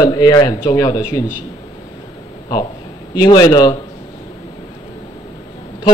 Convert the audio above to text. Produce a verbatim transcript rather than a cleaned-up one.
A I 很重要的讯息。好，因为呢，透